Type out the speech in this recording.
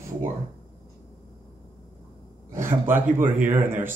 4. Black people are here and they're